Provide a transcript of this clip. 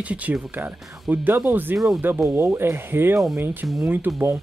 Competitivo, cara. O 0000 é realmente muito bom.